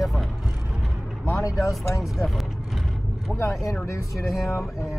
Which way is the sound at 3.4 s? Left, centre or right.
Left.